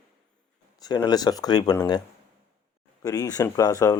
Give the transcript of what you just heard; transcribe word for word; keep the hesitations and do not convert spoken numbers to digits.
சேனலை சப்ஸ்கிரைப் பண்ணுங்கள். பெரியீசன் பிளாசாவில்.